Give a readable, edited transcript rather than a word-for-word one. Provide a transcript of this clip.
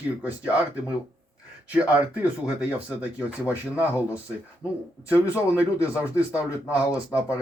Кількості арти ми чи арти, слухайте, я все-таки оці ваші наголоси. Ну, цивілізовані люди завжди ставлять наголос на.